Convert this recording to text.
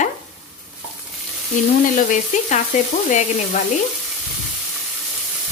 ఈ నూనెలో వేసి కాసేపు వేగనివ్వాలి.